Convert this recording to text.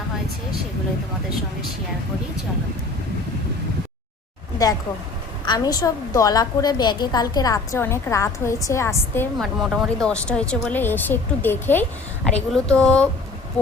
হয়েছে সেগুলোই তোমাদের সঙ্গে শেয়ার করি, চলো। দেখো, আমি সব দলা করে ব্যাগে, কালকে রাত্রে অনেক রাত হয়েছে আসতে, মোটামুটি 10টা হয়েছে বলে এসে একটু দেখেই, আর এগুলো তো।